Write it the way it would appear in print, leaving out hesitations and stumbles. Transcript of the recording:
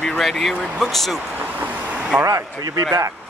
Be right here at Book Soup. All right, so you'll be back.